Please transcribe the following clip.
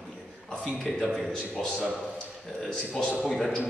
affinché davvero si possa poi raggiungere.